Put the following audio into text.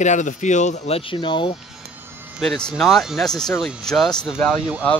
Get out of the field, let you know that it's not necessarily just the value of